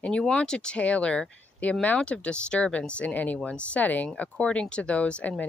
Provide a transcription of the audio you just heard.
And you want to tailor the amount of disturbance in any one setting according to those and many